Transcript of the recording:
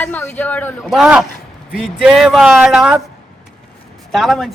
మా విజయవాడ వాళ్ళు. అబ్బా, విజయవాడ చాలా మంచి.